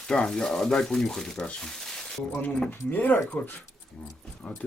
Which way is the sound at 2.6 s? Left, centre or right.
Left.